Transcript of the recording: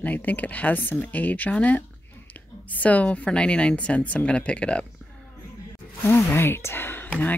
And I think it has some age on it. So for 99 cents, I'm going to pick it up. All right, now I